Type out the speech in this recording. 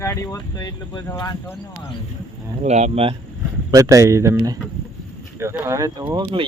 ગાડી હોત તો એટલો બધો વાંધો ન આવે. હાલો, આમાં બતાવી તમને. હવે તો ઓગળી.